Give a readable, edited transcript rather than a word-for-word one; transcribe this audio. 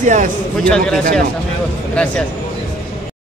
Gracias, Muchas gracias, amigos. Gracias.